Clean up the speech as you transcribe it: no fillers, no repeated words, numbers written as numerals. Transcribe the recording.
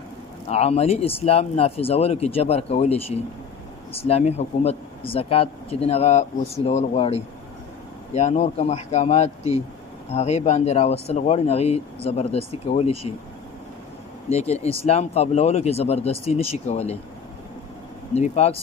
عملی اسلام نافذولو کې جبر کولی شي. اسلامی حکومت زکات چې دنغه وصولول غواړي یا نور کوم احکامات دي هغه باندې راوستل غواړي، هغه زبردستی کولی شي، لیکن اسلام قبلولو کې زبردستی نشي کولی. نبی پاک.